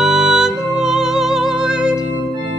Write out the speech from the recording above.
Lord.